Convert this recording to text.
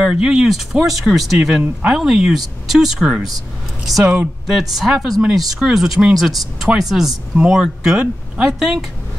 You used 4 screws, Steven. I only used 2 screws. So it's half as many screws, which means it's twice as more good, I think.